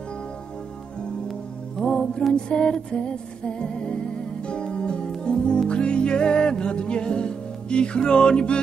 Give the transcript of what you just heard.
Obroń serce swe. Ukryj je na dnie i chroń, by